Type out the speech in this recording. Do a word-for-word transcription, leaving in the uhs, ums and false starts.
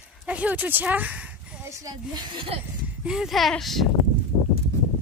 Jakie uczucia? Średnie. Też.